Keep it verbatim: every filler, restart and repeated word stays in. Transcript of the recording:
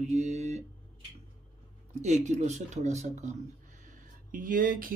ये एक किलो से थोड़ा सा कम। ये।